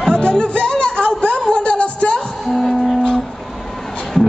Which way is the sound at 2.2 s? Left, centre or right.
Centre.